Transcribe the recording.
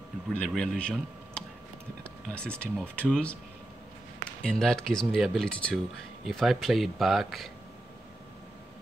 the Reallusion system of tools, and that gives me the ability to, if I play it back,